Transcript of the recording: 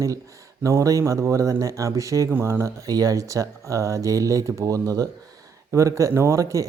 നോറയും അതുപോലെ തന്നെ അഭിഷേകുമാണ് ഈ ആഴ്ച ജയിലിലേക്ക് പോകുന്നത്. ഇവർക്ക് നോറയ്ക്ക്